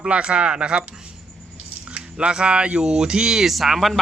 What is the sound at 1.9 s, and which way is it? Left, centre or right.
Speech, right.